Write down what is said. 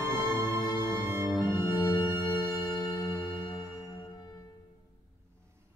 (no speech)